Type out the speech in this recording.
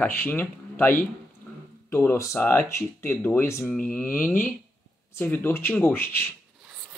Caixinha, tá aí, Torosat T2 Mini, servidor TeamGhost.